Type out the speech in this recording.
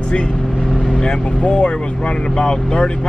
seat, and before it was running about 30